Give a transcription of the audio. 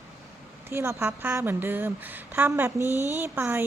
ที่เราพับผ้าเหมือนเดิมทำแบบนี้ไป